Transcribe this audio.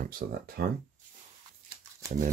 At that time. And then